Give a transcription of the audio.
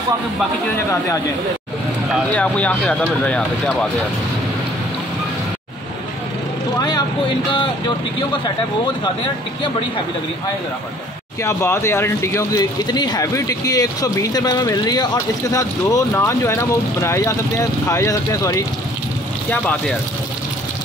आपको बाकी चीज़ें कराते हैं आज। ये आपको यहाँ से ज़्यादा मिल रहा है यहाँ से, क्या बात है यार। तो आए आपको इनका जो टिक्कियों का सेटअप है वो दिखाते हैं यार। टिक्कियाँ बड़ी हैवी लग रही हैं, आए ज़रा पर। क्या बात है यार, इन टिक्कियों की इतनी हैवी टिक्की 120 रुपये में मिल रही है और इसके साथ दो नान जो है ना वो बनाए जा सकते हैं, खाए जा सकते हैं, सॉरी। क्या बात है यार।